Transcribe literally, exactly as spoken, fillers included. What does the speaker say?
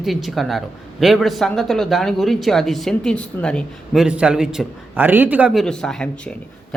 చింతించకన్నారు. రేపటి సంగతులు దాని గురించి అది చింతిస్తుందని మీరు సెలవిచ్చారు. ఆ రీతిగా మీరు సహాయం చేయండి.